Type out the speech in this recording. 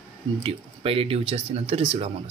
Due. पहिले ड्यूची असते, नंतर रिसिव्ड अमाऊंट.